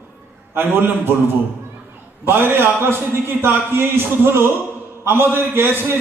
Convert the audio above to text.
আমি বললাম বলবো। বাইরে আকাশের দিকে তাকিয়েই শুধলো, আমাদের গেছে।